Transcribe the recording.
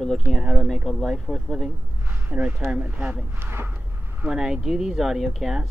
We're looking at how to make a life worth living and a retirement having. When I do these audiocasts,